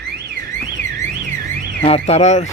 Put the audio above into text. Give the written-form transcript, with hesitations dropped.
আর তারা।